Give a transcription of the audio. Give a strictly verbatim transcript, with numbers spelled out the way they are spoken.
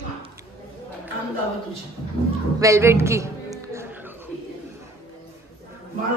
Velvet की।